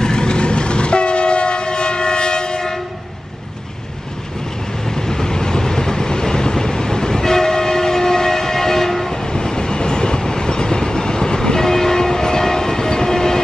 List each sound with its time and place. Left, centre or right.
0.0 s train: left
4.8 s train: centre